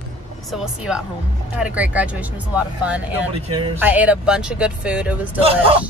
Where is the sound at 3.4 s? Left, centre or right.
Centre.